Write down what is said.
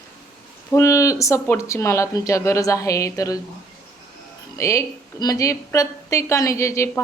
फुल सपोर्टची मला तुमच्या गरज आहे. तर एक म्हणजे प्रत्येकाने जे जे.